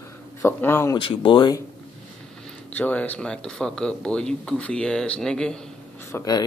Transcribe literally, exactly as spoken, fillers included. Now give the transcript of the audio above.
Fuck wrong with you, boy? Get your ass smacked the fuck up, boy. You goofy ass nigga. Fuck out of here.